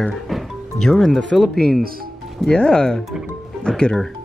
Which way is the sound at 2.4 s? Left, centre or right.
Left.